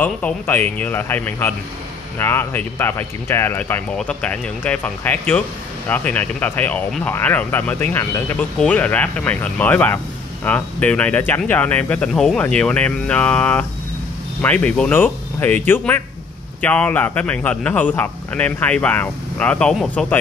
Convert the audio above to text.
Tốn tiền như là thay màn hình đó, thì chúng ta phải kiểm tra lại toàn bộ tất cả những cái phần khác trước. Đó, khi nào chúng ta thấy ổn thỏa rồi chúng ta mới tiến hành đến cái bước cuối là ráp cái màn hình mới vào. Đó, điều này để tránh cho anh em cái tình huống là nhiều anh em máy bị vô nước thì trước mắt cho là cái màn hình nó hư thật, anh em thay vào đó tốn một số tiền.